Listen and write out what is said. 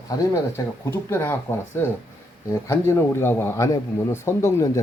다름이 아니라 제가 고족배를 해갖고 왔어요. 예, 관지는 우리가 안에 보면은 선덕연자.